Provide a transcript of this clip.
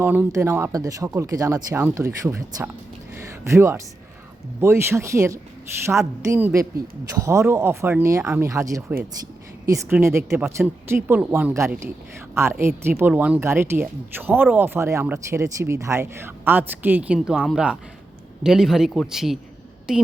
অনন্তে নাও আপনাদের সকলকে জানাচ্ছি আন্তরিক শুভেচ্ছা। ভিউয়ার্স, বৈশাখীর 7 দিন ব্যাপী ঝড়ো অফার নিয়ে আমি হাজির হয়েছি। স্ক্রিনে দেখতে পাচ্ছেন 111 গাড়িটি, আর এই 111 গাড়িটি ঝড়ো অফারে আমরা ছেড়েছি বিধায় আজকেই কিন্তু আমরা ডেলিভারি করছি।